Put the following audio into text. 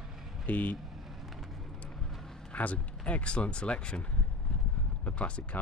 He has an excellent selection of classic cars.